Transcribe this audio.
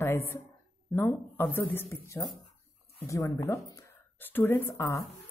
Now observe this picture given below. Students are